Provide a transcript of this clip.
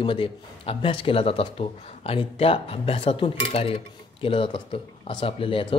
मध्ये अभ्यास केला जात असतो आणि त्या अभ्यासातून हे कार्य केलं जात असतं, असं आपल्याला याचं.